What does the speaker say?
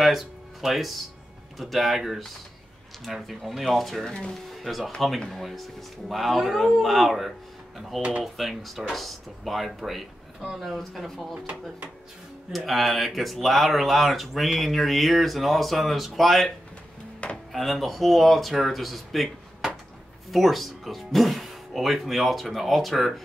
Guys place the daggers and everything on the altar. There's a humming noise. It gets louder and louder, and the whole thing starts to vibrate. Oh no, it's gonna fall off the cliff. Yeah. And it gets louder and louder. It's ringing in your ears, and all of a sudden there's quiet. And then the whole altar, there's this big force that goes woof, away from the altar, and the altar